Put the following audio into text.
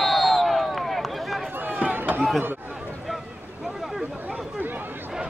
Defense.